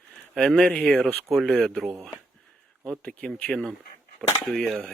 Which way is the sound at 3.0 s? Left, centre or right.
Centre.